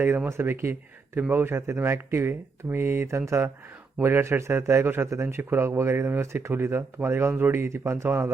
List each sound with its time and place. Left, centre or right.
0.3 s speech: right